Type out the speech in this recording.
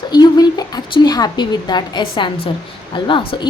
You will be actually happy with that yes answer, ಅಲ್ವಾ? So.